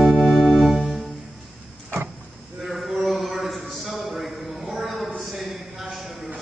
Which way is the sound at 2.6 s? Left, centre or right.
Centre.